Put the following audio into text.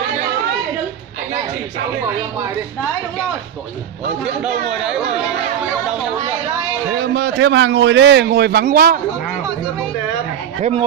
Đấy, đúng rồi. Đâu ngồi đấy, đâu. Thêm hàng ngồi đi, ngồi vắng quá. Thêm ngồi.